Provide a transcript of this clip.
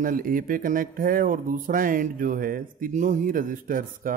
ए पे कनेक्ट है और दूसरा एंड जो है तीनों ही रजिस्टर्स का।